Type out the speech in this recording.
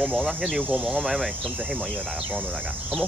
網啦，一定要過網啊嘛，因為咁就希望呢個大家幫到大家，好冇？